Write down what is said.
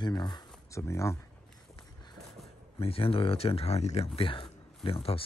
苗怎么样？每天都要检查一两遍，2到